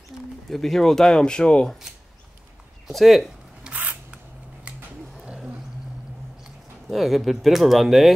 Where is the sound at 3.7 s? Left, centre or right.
Centre.